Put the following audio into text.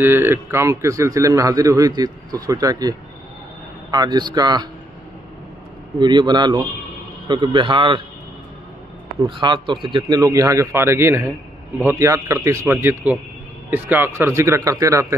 एक काम के सिलसिले में हाज़िरी हुई थी तो सोचा कि आज इसका वीडियो बना लूँ, क्योंकि बिहार में ख़ास तौर से जितने लोग यहाँ के फ़ारिगीन हैं बहुत याद करते इस मस्जिद को, इसका अक्सर जिक्र करते रहते।